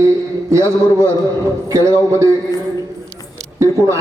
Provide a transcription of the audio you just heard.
याचबरोबर केळगावमध्ये एकूण.